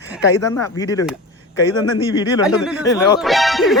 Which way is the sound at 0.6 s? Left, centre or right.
Centre.